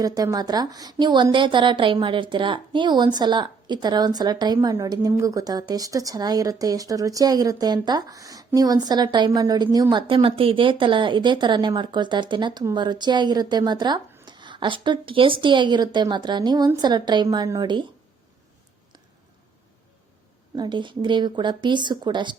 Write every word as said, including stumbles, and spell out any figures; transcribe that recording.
ಇರುತ್ತೆ ಮಾತ್ರ. ನೀವು ಒಂದೇ ಥರ ಟ್ರೈ ಮಾಡಿರ್ತೀರ. ನೀವು ಒಂದ್ಸಲ ಈ ಥರ ಒಂದ್ಸಲ ಟ್ರೈ ಮಾಡಿ ನೋಡಿ, ನಿಮಗೂ ಗೊತ್ತಾಗುತ್ತೆ ಎಷ್ಟು ಚೆನ್ನಾಗಿರುತ್ತೆ, ಎಷ್ಟು ರುಚಿಯಾಗಿರುತ್ತೆ ಅಂತ. ನೀವು ಒಂದ್ಸಲ ಟ್ರೈ ಮಾಡಿ ನೋಡಿ, ನೀವು ಮತ್ತೆ ಮತ್ತೆ ಇದೇ ಥರ ಇದೇ ಥರನೇ ಮಾಡ್ಕೊಳ್ತಾ ಇರ್ತೀನ. ತುಂಬ ರುಚಿಯಾಗಿರುತ್ತೆ ಮಾತ್ರ, ಅಷ್ಟು ಟೇಸ್ಟಿಯಾಗಿರುತ್ತೆ ಮಾತ್ರ. ನೀವು ಒಂದ್ಸಲ ಟ್ರೈ ಮಾಡಿ ನೋಡಿ. ನೋಡಿ, ಗ್ರೇವಿ ಕೂಡ, ಪೀಸು ಕೂಡ ಅಷ್ಟೇ.